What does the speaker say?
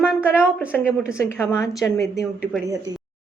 સન્માન કરાયો. પ્રસંગે મોટી સંખ્યામાં જનમેદની ઉમટી પડી હતી.